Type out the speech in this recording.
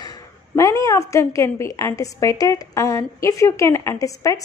Many of them can be anticipated, and if you can anticipate